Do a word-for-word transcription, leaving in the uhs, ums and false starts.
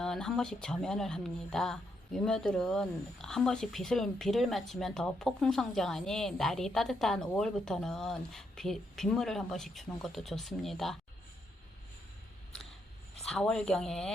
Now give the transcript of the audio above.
한 번씩 저면을 합니다. 유묘들은 한 번씩 빛을, 비를 맞추면 더 폭풍성장하니 날이 따뜻한 오월부터는 비, 빗물을 한 번씩 주는 것도 좋습니다. 사월경에.